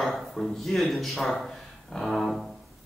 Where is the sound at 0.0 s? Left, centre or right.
Centre.